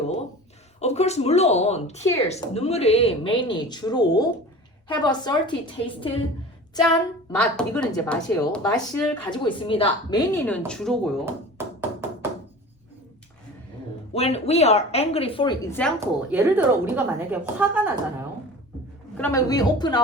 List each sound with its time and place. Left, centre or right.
0.8 s a woman's voice: left; by 9.0 s centre
9.3 s a man's voice: centre
11.5 s tap: centre
14.1 s a woman's voice: left
16.0 s a woman's voice: centre
19.1 s a man's voice: centre